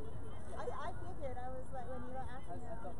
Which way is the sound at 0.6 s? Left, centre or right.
Centre.